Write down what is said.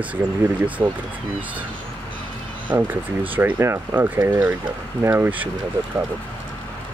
The computer gets a little confused. I'm confused right now. Okay, there we go. Now we shouldn't have that problem.